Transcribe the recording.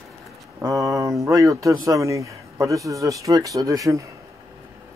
Regular 1070, but this is the Strix edition.